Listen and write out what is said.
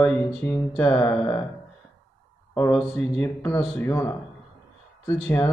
已经在俄罗斯已经不能使用了。之前。